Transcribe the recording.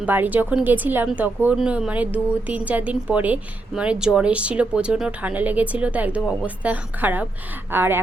বাড়ি যখন গেছিলাম তখন মানে 2-3-4 দিন পরে মানে জ্বর এসেছিলো, প্রচণ্ড ঠান্ডা লেগেছিলো, তো একদম অবস্থা খারাপ। আর।